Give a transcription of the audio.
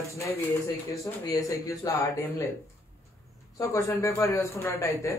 వచ్చినాయి విఎస్ఐక్యూస్లో హార్డ్ ఏం లేదు. So question paper చూసుకున్నట్టయితే.